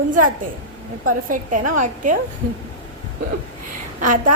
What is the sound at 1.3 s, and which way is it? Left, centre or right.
Speech, right.